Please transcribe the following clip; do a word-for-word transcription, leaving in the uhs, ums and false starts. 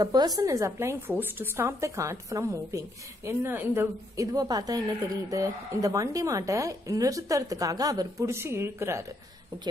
The person is applying force to stop the cart from moving. என்ன இந்த இதுவை பார்த்தா என்ன தெரியுது? இந்த வண்டி மாட்டை நிறுத்துறதுக்காக அவர் பிடிச்சி இழுக்கிறாரு. ஓகே.